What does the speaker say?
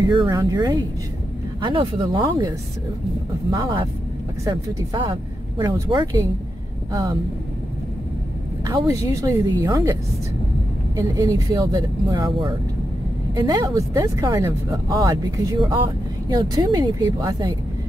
You're around your age. I know for the longest of my life, like I said, I'm 55. When I was working, I was usually the youngest in any field that where I worked. And that's kind of odd because you were all, you know, too many people, I think,